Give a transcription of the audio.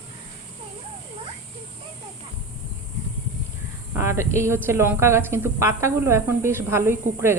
আর এই হচ্ছে লঙ্কা গাছ, কিন্তু পাতাগুলো এখন বেশ ভালোই কুকড়ে।